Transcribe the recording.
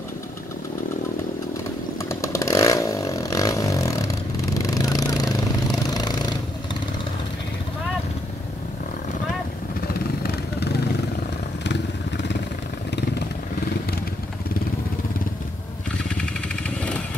(no speech)